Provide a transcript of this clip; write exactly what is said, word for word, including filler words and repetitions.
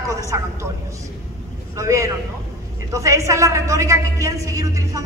De San Antonio. Lo vieron, ¿no? Entonces esa es la retórica que quieren seguir utilizando.